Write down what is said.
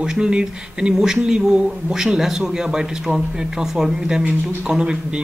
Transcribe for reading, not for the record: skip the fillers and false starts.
Emotional needs, यानी emotionally वो emotional less हो गया by transforming them into economic being।